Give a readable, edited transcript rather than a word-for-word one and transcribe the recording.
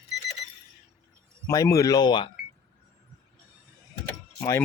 ไม่หมื่นโลอ่ะ ไมล์